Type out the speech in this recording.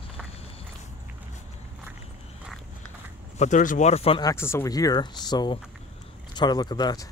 But there is waterfront access over here, so try to look at that.